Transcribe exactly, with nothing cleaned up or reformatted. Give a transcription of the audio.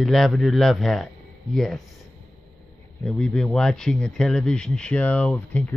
Lavender Love Hat. Yes. And we've been watching a television show of Tinker.